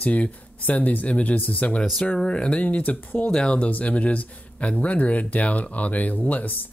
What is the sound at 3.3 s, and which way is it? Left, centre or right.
Speech, centre.